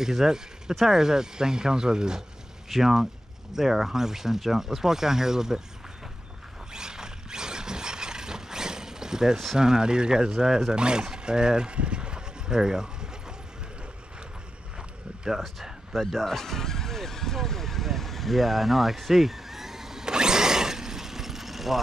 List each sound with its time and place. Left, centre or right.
0.0 s speech: centre
6.7 s a sound: centre
9.6 s speech: centre
16.0 s neigh: centre